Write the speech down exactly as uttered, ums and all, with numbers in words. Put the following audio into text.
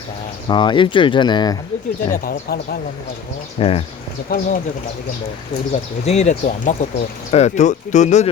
아, 일주일 전에. 한 일주일 전에 바로 발로 발라 놓아가지고 예. 이제 발라 놓은데도 만약에 뭐 또 우리가 노정일에 또 안 맞고 또 예, 더, 더 늦을.